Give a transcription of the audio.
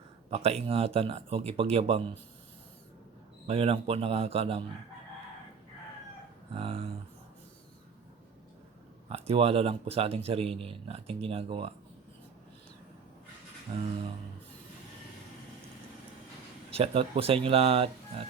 Pakaingatan at huwag ipagyabang. Kayo lang po nakakaalam. Tiwala lang po sa ating sarili na ating ginagawa. Shout out po sa inyo lahat. At